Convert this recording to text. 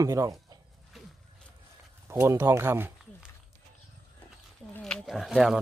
พี่น้อง โพนทองคำ อ่ะแล้ว